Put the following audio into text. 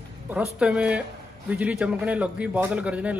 रास्ते में बिजली चमकने लग गई, बादल गरजने।